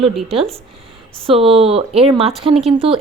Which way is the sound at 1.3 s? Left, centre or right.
Right.